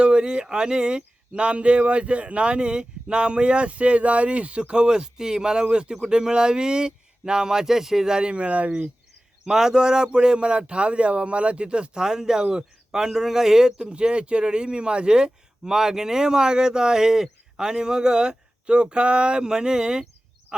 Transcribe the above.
वरी आणि नामदेवाच्या नाणी नामया शेजारी सुखवस्ती. मला वस्ती कुठे मिळावी? नामाच्या शेजारी मिळावी. महाद्वारापुढे मला ठाव द्यावा, मला तिथं स्थान द्यावं. पांडुरंगा, हे तुमचे चरणी मी माझे मागणे मागत आहे. आणि मग चोखा म्हणे.